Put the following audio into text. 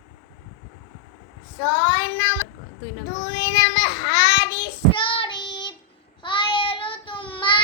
6 নম্বর। 2 নম্বর। 2 নম্বর হাদিস শরীফ। খায়রুকুম।